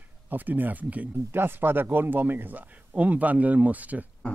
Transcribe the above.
auf die Nerven ging. Und das war der Grund, warum ich es umwandeln musste.